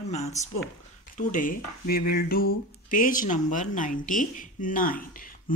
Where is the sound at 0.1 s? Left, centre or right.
Centre.